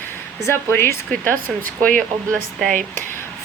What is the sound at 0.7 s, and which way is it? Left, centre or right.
Speech, left.